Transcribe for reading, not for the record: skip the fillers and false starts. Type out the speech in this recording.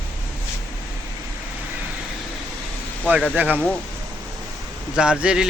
কয়টা দেখামু, যার যে।